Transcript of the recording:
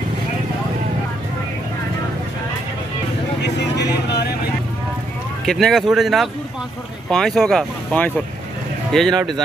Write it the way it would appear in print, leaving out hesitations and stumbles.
कितने का सूट है जनाब? 500 का। 500। ये जनाब डिज़ाइन।